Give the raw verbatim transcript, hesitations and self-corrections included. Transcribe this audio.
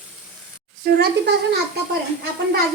सुरुवातीपासून आतापर्यंत आपण भाजून.